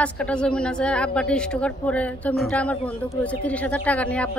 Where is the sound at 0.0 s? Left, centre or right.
Centre.